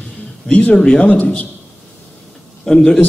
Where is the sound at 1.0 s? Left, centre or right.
Left.